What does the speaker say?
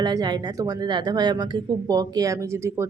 যায় না। তোমাদের দাদাভাই আমাকে খুব বকে আমি যদি।